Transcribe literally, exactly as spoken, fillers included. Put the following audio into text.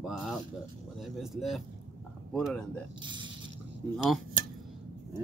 Out, but whatever is left, I put it in there. You know.